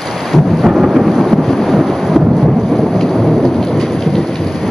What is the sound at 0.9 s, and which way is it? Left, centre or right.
Thunder, centre.